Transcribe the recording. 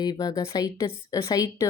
ಇವಾಗ ಸೈಟ್.